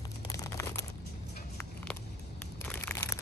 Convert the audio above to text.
(no speech)